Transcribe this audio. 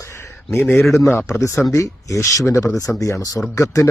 നീ നേരിടുന്ന പ്രതിസന്ധി യേശുവിന്റെ പ്രതിസന്ധിയാണ്, സ്വർഗത്തിന്റെ.